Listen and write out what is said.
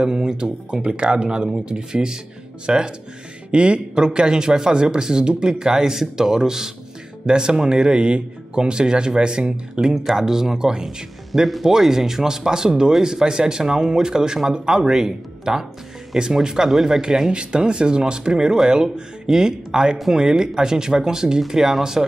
Muito complicado, nada muito difícil, certo? E para o que a gente vai fazer, eu preciso duplicar esse torus dessa maneira aí, como se eles já tivessem linkados numa corrente. Depois, gente, o nosso passo 2 vai ser adicionar um modificador chamado Array, tá? Esse modificador ele vai criar instâncias do nosso primeiro elo e aí com ele a gente vai conseguir criar a nossa